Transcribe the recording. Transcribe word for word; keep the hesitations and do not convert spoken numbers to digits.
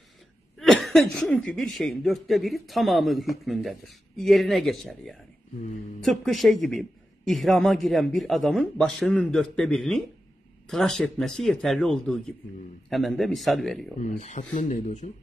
Çünkü bir şeyin dörtte biri tamamı hükmündedir. Yerine geçer yani. Hmm. Tıpkı şey gibi, ihrama giren bir adamın başının dörtte birini tıraş etmesi yeterli olduğu gibi. Hmm. Hemen de misal veriyorlar. Hmm. Hatmen neydi hocam?